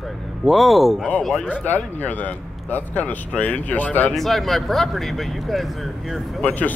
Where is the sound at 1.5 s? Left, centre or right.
Left.